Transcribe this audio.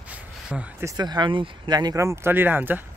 त्यस्तो आउने जाने क्रम चलिरहेको हुन्छ।